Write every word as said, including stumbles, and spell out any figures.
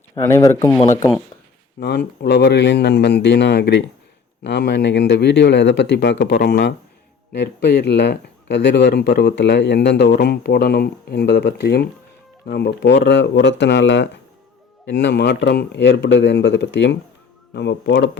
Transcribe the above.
அனைவருக்கும் வணக்கம். நான் உழவர்களின் நண்பன் தீனா அக்ரி. நாம் இன்றைக்கி இந்த வீடியோவில் எதை பற்றி பார்க்க போகிறோம்னா, நெற்பயிரில் கதிர் வரும் பருவத்தில் எந்தெந்த உரம் போடணும் என்பதை பற்றியும், நாம் போடுற உரத்தினால் என்ன மாற்றம் ஏற்படுது என்பதை பற்றியும், நம்ம போட.